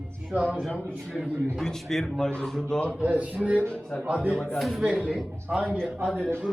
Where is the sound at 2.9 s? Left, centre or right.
Right.